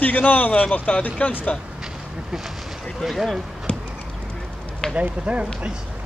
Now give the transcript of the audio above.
Tegenaan, Martijn, dich kins det. Wat deit 't ouch?